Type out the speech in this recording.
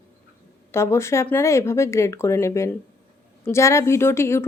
তো অবশ্যই আপনারা এভাবে গ্রেট করে নেবেন। যারা ভিডিওটি ইউটিউব